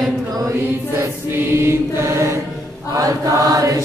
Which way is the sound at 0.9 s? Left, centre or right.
Right.